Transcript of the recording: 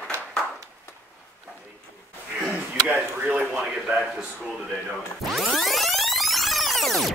You guys really want to get back to school today, don't you?